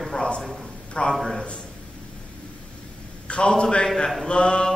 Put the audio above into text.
Progress. Cultivate that love.